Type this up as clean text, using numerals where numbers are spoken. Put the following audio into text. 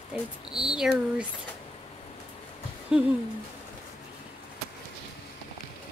Those ears.